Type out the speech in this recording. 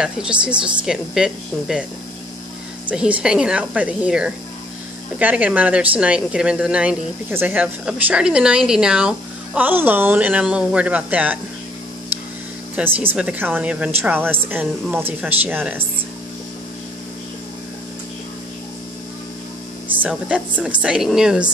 He's just getting bit and bit. So he's hanging out by the heater. I've got to get him out of there tonight and get him into the 90 because I have a Brichardi in the 90 now, all alone, and I'm a little worried about that because he's with a colony of Ventralis and Multifasciatus. So, but that's some exciting news.